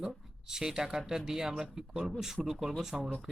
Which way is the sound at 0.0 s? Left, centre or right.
Centre.